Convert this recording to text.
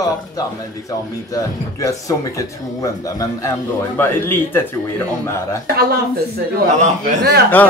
Döpta, men liksom inte, du är så mycket troende, men ändå, bara lite tro i om är det. Allah Hafiz. Allah Hafiz.